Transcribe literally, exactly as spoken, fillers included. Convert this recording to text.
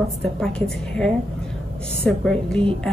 The packet here separately.